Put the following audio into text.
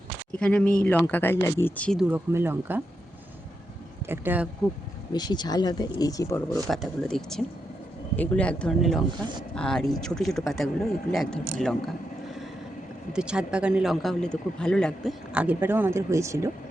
এখানে আমি লঙ্কা গাছ লাগিয়েছি, দু রকমের লঙ্কা। একটা খুব বেশি ঝাল হবে, এই যে বড় বড় পাতাগুলো দেখছেন, এগুলো এক ধরনের লঙ্কা, আর এই ছোটো ছোটো পাতাগুলো এগুলো এক ধরনের লঙ্কা। তো ছাদ বাগানে লঙ্কা হলে তো খুব ভালো লাগবে। আগেরবারেও আমাদের হয়েছিল।